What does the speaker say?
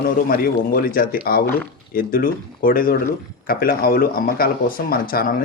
మరియు ఒంగోలు జాతి ఆవులు, ఎద్దులు, కోడెదూడలు, కపిల ఆవులు అమ్మకాల కోసం మన ఛానల్ని.